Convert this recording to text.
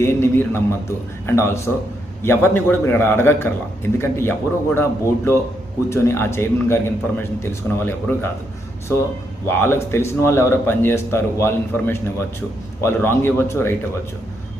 దేన్ని మీరు నమ్మద్దు. అండ్ ఆల్సో ఎవరిని కూడా మీరు అడగక్కర్లా, ఎందుకంటే ఎవరు కూడా బోర్డులో కూర్చొని ఆ చైర్మన్ గారికి ఇన్ఫర్మేషన్ తెలుసుకున్న వాళ్ళు ఎవరు కాదు. సో వాళ్ళకి తెలిసిన వాళ్ళు ఎవరో పనిచేస్తారు, వాళ్ళు ఇన్ఫర్మేషన్ ఇవ్వచ్చు, వాళ్ళు రాంగ్ ఇవ్వచ్చు, రైట్ ఇవ్వచ్చు.